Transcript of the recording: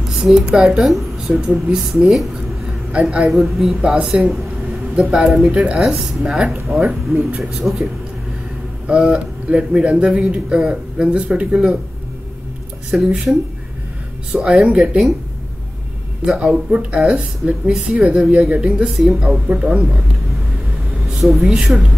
Snake pattern, so it would be snake, and I would be passing the parameter as mat or matrix. Okay, let me run the video, run this particular solution. So I am getting the output as, let me see whether we are getting the same output or not. So we should